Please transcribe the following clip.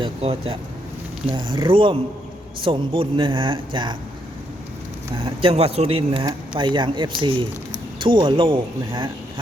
ก็จะ นะร่วมส่งบุญนะฮะจาก จังหวัดสุรินทร์นะฮะไปยัง FC ทั่วโลกนะฮะ